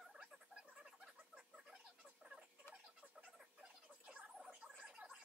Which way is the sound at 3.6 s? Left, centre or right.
Centre.